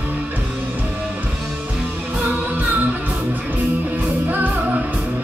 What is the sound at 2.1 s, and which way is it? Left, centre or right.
Music, right.